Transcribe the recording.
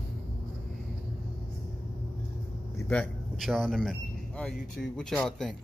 Be back with y'all in a minute. All right, YouTube, what y'all think?